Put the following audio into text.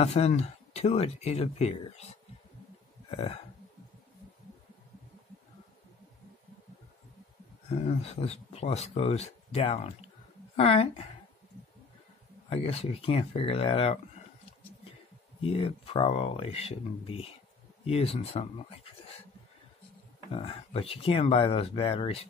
Nothing to it, it appears. So this plus goes down. All right. I guess if you can't figure that out, you probably shouldn't be using something like this. But you can buy those batteries.